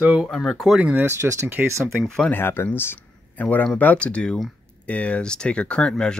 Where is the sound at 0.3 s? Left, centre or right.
Centre.